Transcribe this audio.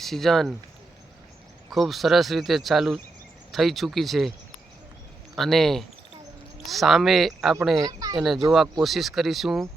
Season ખૂબ સરસ રીતે ચાલુ થઈ ચૂકી છે અને સામે આપણે એને જોવા કોશિશ કરીશું.